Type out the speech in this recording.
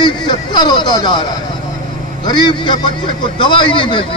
से तर होता जा रहा है, गरीब के बच्चे को दवाई नहीं मिलती।